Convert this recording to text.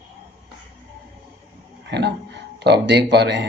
है ना। तो आप देख पा रहे हैं।